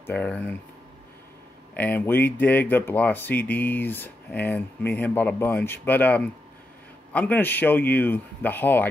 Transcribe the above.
There, and we digged up a lot of CDs, and me and him bought a bunch. But I'm going to show you the haul I